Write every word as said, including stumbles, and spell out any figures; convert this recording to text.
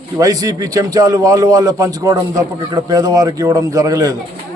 YCP చెంచాలు వాళ్ళు వాళ్ళు పంచుకోవడం తప్ప ఇక్కడ పేదవారికి ఇవ్వడం జరగలేదు.